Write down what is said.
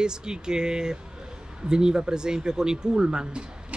Che veniva per esempio con i pullman.